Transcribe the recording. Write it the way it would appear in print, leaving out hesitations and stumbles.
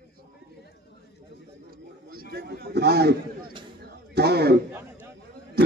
5, 4.